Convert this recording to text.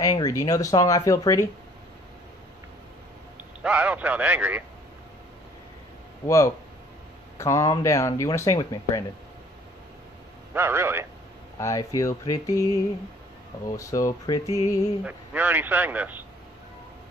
Angry. Do you know the song I Feel Pretty? No, I don't sound angry. Whoa. Calm down. Do you want to sing with me, Brandon? Not really. I feel pretty, oh so pretty. You already sang this.